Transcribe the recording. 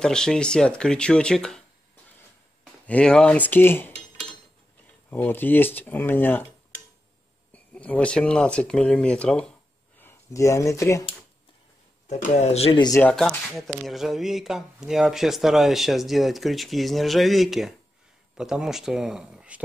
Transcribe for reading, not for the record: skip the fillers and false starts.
1,60 м крючочек. Гигантский. Вот есть у меня 18 миллиметров в диаметре. Такая железяка. Это нержавейка. Я вообще стараюсь сейчас делать крючки из нержавейки, потому что